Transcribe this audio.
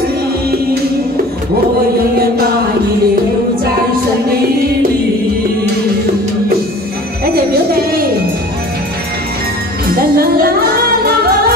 我会永远把你留在生命里。多谢表弟。啦啦啦啦。